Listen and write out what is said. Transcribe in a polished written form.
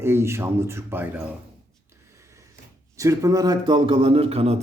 Ey şanlı Türk bayrağı. Çırpınarak dalgalanır kanadı.